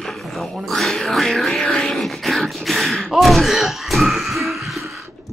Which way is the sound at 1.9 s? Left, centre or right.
Centre.